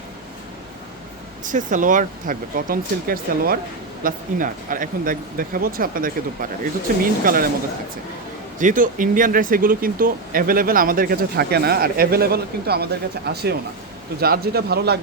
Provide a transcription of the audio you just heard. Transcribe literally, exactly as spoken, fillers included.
হচ্ছে সালোয়ার থাকবে, কটন সিল্কের সালোয়ার প্লাস ইনার। আর এখন দেখাবো হচ্ছে আপনাদেরকে দোপাট্টা। এটা হচ্ছে মিন্ট কালারের মধ্যে থাকছে। যেহেতু ইন্ডিয়ান ড্রেস এগুলো কিন্তু অ্যাভেলেবেল আমাদের কাছে থাকে না, আর অ্যাভেলেবেল কিন্তু আমাদের কাছে আসেও না। তো যার যেটা ভালো লাগবে।